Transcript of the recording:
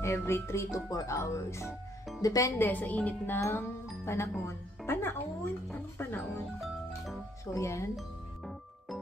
Every 3 to 4 hours. Depende sa init ng panahon. Panahon? Anong panahon? So, yan.